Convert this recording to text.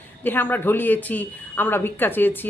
যে হ্যাঁ আমরা ঢলিয়েছি, আমরা ভিক্ষা চেয়েছি।